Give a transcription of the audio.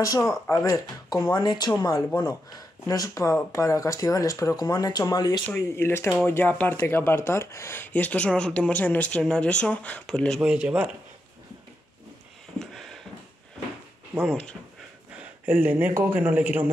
Eso, a ver, como han hecho mal, bueno, no es para castigarles, pero como han hecho mal y eso, y les tengo ya aparte que apartar, y estos son los últimos en estrenar eso, pues les voy a llevar. Vamos. El de Neko, que no le quiero.